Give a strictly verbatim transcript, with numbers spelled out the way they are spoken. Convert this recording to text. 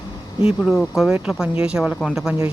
ఇప్పుడు కువైట్లో పనిచేసే వాళ్ళకి, వంట పని చేసే.